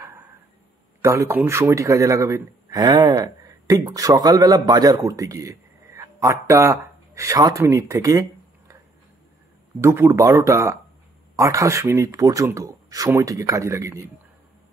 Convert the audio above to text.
তাহলে কোন সময়টি কাজে লাগাবেন? হ্যাঁ, ঠিক সকালবেলা বাজার করতে গিয়ে 8টা 7 মিনিট থেকে দুপুর 12টা 28 মিনিট পর্যন্ত সময়টিকে কাজে লাগিয়ে নিন।